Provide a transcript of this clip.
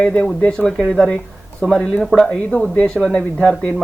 ಇದೆ, ಉದ್ದೇಶಗಳು ಕೇಳಿದ್ದಾರೆ. ಸುಮಾರು ಇಲ್ಲಿನೂ ಕೂಡ ಐದು ಉದ್ದೇಶಗಳನ್ನ ವಿದ್ಯಾರ್ಥಿ ಏನು.